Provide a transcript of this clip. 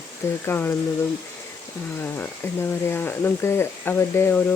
കാണുന്നതും എന്താ പറയുക, നമുക്ക് അവരുടെ ഓരോ.